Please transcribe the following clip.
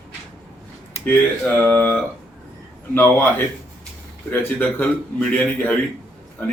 हे नावं आहेत, तर याची दखल मीडियाने घ्यावी. आणि